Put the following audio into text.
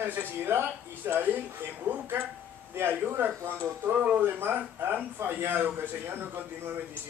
Necesidad y salir en busca de ayuda cuando todos los demás han fallado. Que el Señor nos continúe bendiciendo.